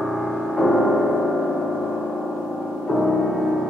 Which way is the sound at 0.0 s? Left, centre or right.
Centre.